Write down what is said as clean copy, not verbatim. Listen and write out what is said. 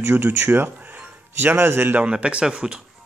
Duo de tueurs. Viens là, Zelda, on n'a pas que ça à foutre.